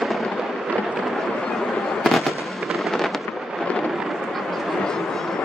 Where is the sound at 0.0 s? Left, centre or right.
Centre.